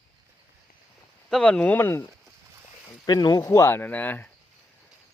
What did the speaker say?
แต่ว่าหนูมันเป็นหนูขั้วน่ะนะ